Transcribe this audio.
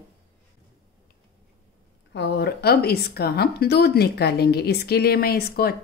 और अब इसका हम दूध निकालेंगे। इसके लिए मैं इसको